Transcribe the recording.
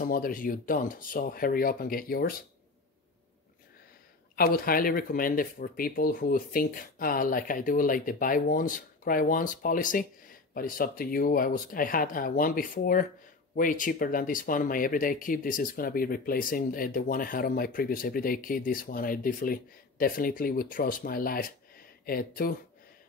Some others you don't. So hurry up and get yours. I would highly recommend it for people who think like I do, like the buy once, cry once policy, but it's up to you. I had one before, way cheaper than this one, my everyday kit. This is going to be replacing the one I had on my previous everyday kit. This one I definitely, definitely would trust my life too.